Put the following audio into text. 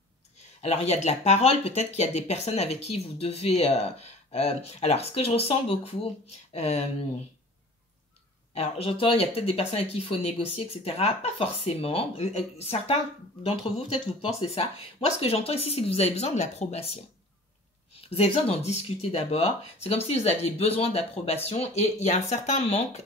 Alors, il y a de la parole, peut-être qu'il y a des personnes avec qui vous devez... Alors, ce que je ressens beaucoup... Alors, j'entends, il y a peut-être des personnes avec qui il faut négocier, etc. Pas forcément. Certains d'entre vous, peut-être, vous pensez ça. Moi, ce que j'entends ici, c'est que vous avez besoin de l'approbation. Vous avez besoin d'en discuter d'abord. C'est comme si vous aviez besoin d'approbation et il y a un certain manque.